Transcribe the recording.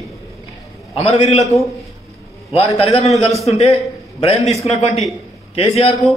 అమరవీరులకు వారి తల్లిదండ్రులు కలుస్తుంటే బ్రయన్ తీసుకున్నటువంటి కేసీఆర్కు.